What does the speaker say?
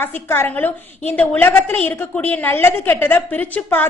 ராசிக்காரங்களும் இந்த உலகத்துல இருக்கக்கூடிய நல்லது கெட்டதை பிரிச்சு.